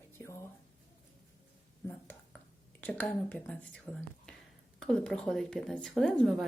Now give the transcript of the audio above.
Його на так. І чекаємо 15 хвилин. Коли проходить 15 хвилин, змиваємо.